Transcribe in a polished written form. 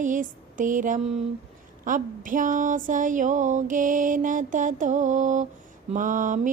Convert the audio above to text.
స్థిరం అభ్యాసయోగేన తతో.